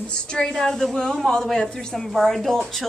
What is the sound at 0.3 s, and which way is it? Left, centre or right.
A woman's voice, centre.